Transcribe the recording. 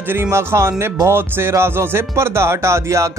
जरीमा खान ने बहुत से राजों से पर्दा हटा दिया।